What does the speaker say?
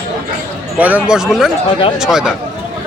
কয় দাঁত বয়স বললেন? ছয় দাঁত।